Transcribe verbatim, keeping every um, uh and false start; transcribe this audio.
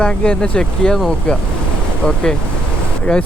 Tank തന്നെ check ചെയ്യാൻ നോക്കുക. Okay guys.